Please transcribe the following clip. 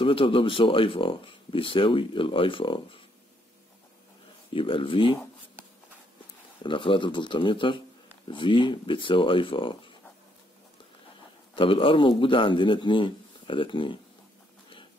الفولتميتر ده بيساوي I في R، بيساوي ال I في R. يبقى ال V اللي قراءة الفولتميتر V بتساوي I في R. طب ال R موجودة عندنا 2، ادي 2.